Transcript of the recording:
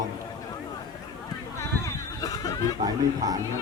แต่ที่ไปไม่ผ่านครับ